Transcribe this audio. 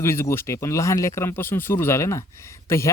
वेगळीच गोष्ट आहे, पण लहान लेकरांपासून सुरू झालं ना, तर ह्या.